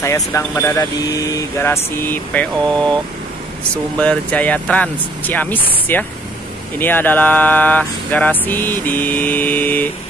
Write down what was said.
Saya sedang berada di garasi PO Sumber Jaya Trans Ciamis ya. Ini adalah garasi di